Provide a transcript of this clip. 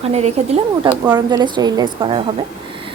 ওখানে রেখে দিলাম, ওটা গরম জলে স্টেরিলাইজ করা হবে।